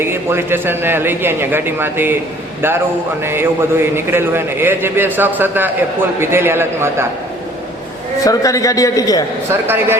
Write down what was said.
Police સ્ટેશને લઈ ગયા. અહીંયા ગાડીમાંથી દારૂ અને એવું બધું એ નીકળેલું છે ને એ જે બે શખ્સ હતા એ ફૂલ પીધેલી હાલતમાં હતા. સરકારી ગાડી હતી કે? સરકારી ગાડી.